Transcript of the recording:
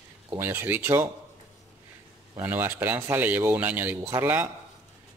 Como ya os he dicho, Una Nueva Esperanza le llevó un año dibujarla.